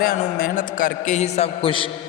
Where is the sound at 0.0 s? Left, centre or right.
Left.